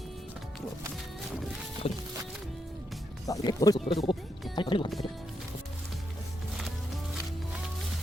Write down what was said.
자, 이렇게.